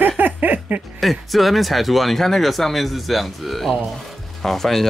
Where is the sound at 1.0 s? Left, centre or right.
Centre.